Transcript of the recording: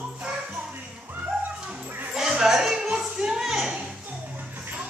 Hey, buddy, what's doing?